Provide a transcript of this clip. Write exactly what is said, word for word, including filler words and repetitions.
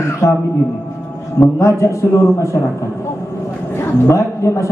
Kami ini mengajak seluruh masyarakat, baik di masyarakat.